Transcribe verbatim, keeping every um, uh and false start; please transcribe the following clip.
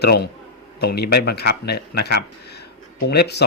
ตรง ตรงนี้ไม่บังคับนะครับ วงเล็บ